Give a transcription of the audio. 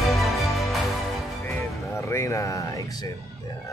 Arena exit.